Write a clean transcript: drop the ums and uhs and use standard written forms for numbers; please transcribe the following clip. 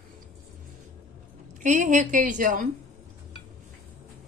E requeijão.